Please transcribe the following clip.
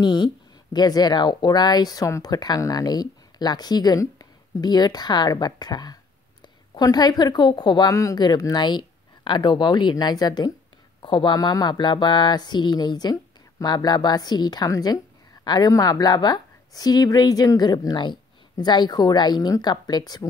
गेजेराव अराय सम फोथांनानै लाखिगोन, बियो थार बाथ्रा। खन्थाइफोरखौ खबाम गोरोबनाय आदबाव लिरनाय जादों। खबामा माब्लाबा सिरिनैजों, माब्लाबा सिरिथामजों आरो माब्लाबा सिरिब्रैजों गोरोबनाय, जायखौ राइमिं काप्लेट्स।